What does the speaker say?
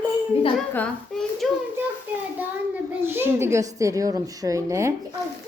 Bir dakika. Bence oyuncak geldi anne. Bence. Şimdi gösteriyorum şöyle.